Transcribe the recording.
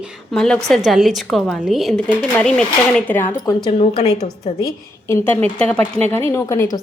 మళ్ళీ ఒకసారి జల్లించుకోవాలి, ఎందుకంటే మరీ మెత్తగానైతే రాదు, కొంచెం నూకనైతే వస్తుంది. ఎంత మెత్తగా పట్టినా కానీ నూకనైతే.